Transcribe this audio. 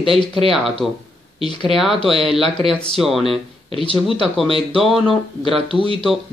Del creato. Il creato è la creazione ricevuta come dono gratuito.